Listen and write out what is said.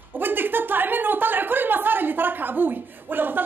وبدك تطلعي منه وتطلعي كل المصاري اللي تركها أبوي، ولا.